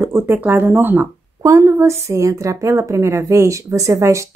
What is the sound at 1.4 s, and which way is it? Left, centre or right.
Speech, right.